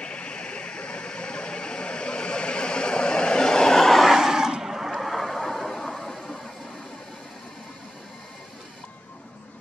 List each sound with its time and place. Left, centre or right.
0.0 s vehicle: left